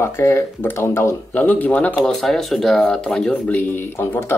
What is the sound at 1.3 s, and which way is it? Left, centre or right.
Speech, left.